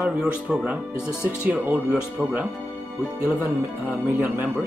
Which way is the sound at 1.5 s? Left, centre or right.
Right.